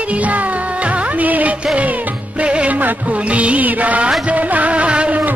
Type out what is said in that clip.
నిలిచే ప్రేమకు నీరాజనాలు.